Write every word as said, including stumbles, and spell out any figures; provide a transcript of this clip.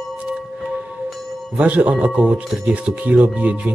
Waży on około czterdzieści kilo, bije dźwięk.